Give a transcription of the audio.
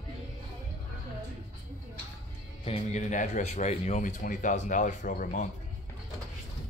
Can't even get an address right, and you owe me $20,000 for over a month.